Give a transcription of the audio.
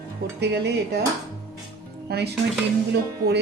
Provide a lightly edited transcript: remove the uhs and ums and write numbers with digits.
করতে গেলে এটা অনেক সময় ডিমগুলো পড়ে।